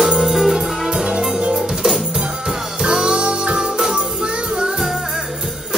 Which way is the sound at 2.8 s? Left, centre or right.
Right.